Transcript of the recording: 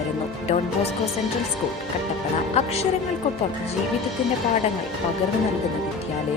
വരുന്നു Don Bosco central school, Kattappana. അക്ഷരങ്ങൾക്കൊപ്പം ജീവിതത്തിന്റെ പാഠങ്ങൾ പകർന്നു നൽകുന്ന വിദ്യാലയം.